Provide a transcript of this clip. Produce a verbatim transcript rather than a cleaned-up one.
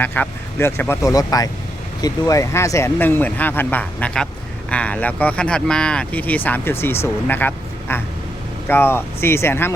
นะครับ เลือกเฉพาะตัวรถไปคิดด้วย ห้าแสนหนึ่งหมื่นห้าพัน บาทนะครับอ่าแล้วก็คันถัดมา ที ที สามจุดสี่ศูนย์ นะครับอ่า ก็ สี่แสนห้าหมื่น